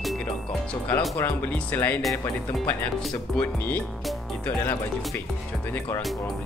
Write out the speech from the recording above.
Jika.com. So kalau korang beli selain daripada tempat yang aku sebut ni, itu adalah baju fake. Contohnya korang beli.